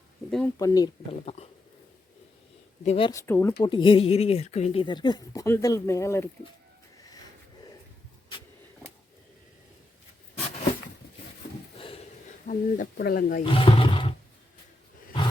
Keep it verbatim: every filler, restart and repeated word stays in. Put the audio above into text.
இதுவும் பன்னீர் புடலை தான். இது வேறு ஸ்டூல் போட்டு ஏறி ஏறி இருக்க வேண்டியதாக இருக்குது. பந்தல் மேலே இருக்குது. அந்த புடலங்காய்.